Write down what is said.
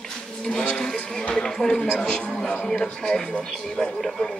In der Stadt wurde unser Schein Pfeifen aus Schneeball oder.